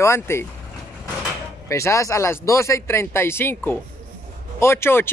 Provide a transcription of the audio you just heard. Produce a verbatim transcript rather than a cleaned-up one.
Levante. Pesadas a las doce y treinta y cinco. ocho.